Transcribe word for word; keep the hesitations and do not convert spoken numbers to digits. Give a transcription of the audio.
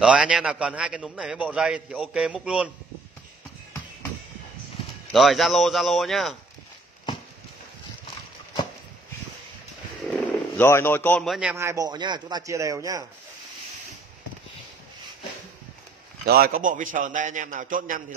Rồi anh em nào cần hai cái núm này với bộ dây thì ok múc luôn. Rồi Zalo Zalo nhá. Rồi nồi côn với anh em hai bộ nhá, chúng ta chia đều nhá. Rồi có bộ Vision đây, anh em nào chốt nhanh thì.